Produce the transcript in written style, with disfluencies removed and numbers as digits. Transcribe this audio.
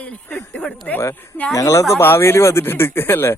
ഇട്ട് കൊടുത്ത്. ഞങ്ങളത് ഭാവിയിൽ വന്നിട്ടുണ്ട് അല്ലേ?